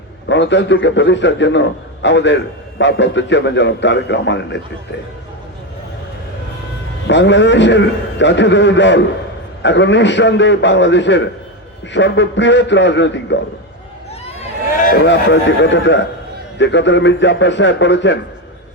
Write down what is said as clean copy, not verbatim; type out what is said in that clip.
গণতন্ত্রকে প্রতিষ্ঠার জন্য আমাদের ভারপ্রাপ্ত চেয়ারম্যান জনাব তারেক রহমানের নেতৃত্বে বাংলাদেশের জাতীয়তাবাদী দল এখন নিঃসন্দেহে বাংলাদেশের সর্ববৃহৎ রাজনৈতিক দল। এবং আপনারা যে কথাটা মির্জা আব্বাস সাহেব বলেছেন।